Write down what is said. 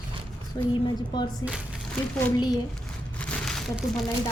So ही माझी purse आहे, मी फोडली आहे, तर तुम्हालाही.